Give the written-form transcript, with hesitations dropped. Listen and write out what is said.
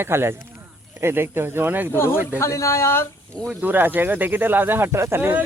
খালি আছে। এই দেখতে পাচ্ছি অনেক দূরে, ওই দেখে ওই দূরে আছে। একবার দেখি তো লাভ হাটটা তাহলে।